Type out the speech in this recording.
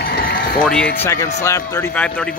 48 seconds left, 35-34.